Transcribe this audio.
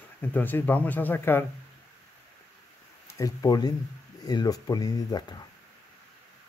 Entonces vamos a sacar el polen, los polines de acá.